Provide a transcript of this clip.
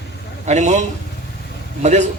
आणि म्हणून मध्येच.